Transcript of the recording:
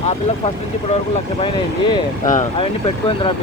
ఆ పిల్లకి ఫస్ట్ నుంచి ఇప్పటి వరకు 1,00,000 పైన అయింది. అవన్నీ పెట్టుకుందిరా.